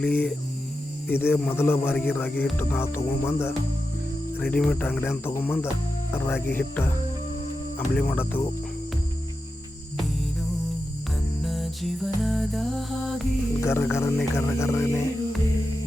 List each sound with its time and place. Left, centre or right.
0.0 s a sound: centre
1.0 s a man's voice: centre
7.9 s a man's voice: centre
11.4 s music: centre